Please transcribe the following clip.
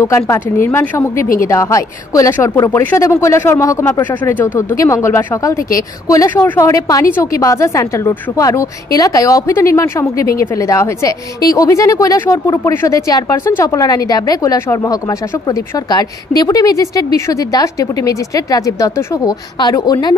দোকানপাট নির্মাণ সামগ্রী ভেঙে দেওয়া হয়। কৈলাসহর পুর পরিষদ এবং কৈলাসহর মহকুমা প্রশাসনের যৌথ উদ্যোগে মঙ্গলবার সকাল থেকে কৈলাসহর শহরে পানি চৌকি বাজার, সেন্ট্রাল রোড সহ আরও এলাকায় অবৈধ নির্মাণ সামগ্রী ভেঙে ফেলে দেওয়া হয়েছে। এই অভিযানে কৈলাসহর পুর পরিষদের চেয়ারপারসন চপলা রানী দেবরায়, কৈলাসহর মহকুমা শাসক Pradip Sarkar, deputy magistrate Biswajit Das, deputy magistrate Rajib Dutta সহ আরও অন্যান্য।